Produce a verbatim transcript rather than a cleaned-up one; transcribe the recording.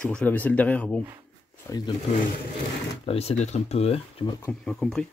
Tu refais la vaisselle derrière, bon, ça risque d'un peu, la vaisselle d'être un peu, hein, tu m'as compris.